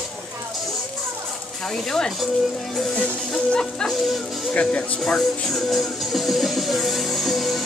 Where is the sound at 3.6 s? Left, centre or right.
Centre.